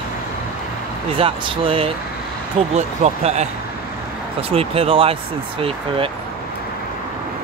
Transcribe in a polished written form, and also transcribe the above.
Is actually public property because we pay the licence fee for it.